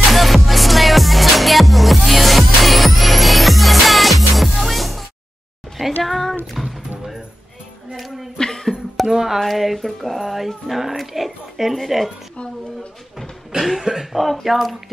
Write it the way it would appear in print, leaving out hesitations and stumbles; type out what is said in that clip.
Sleigh ride together with you. Hei sann! Nå er klokka snart 1 eller 1. Og jeg har faktisk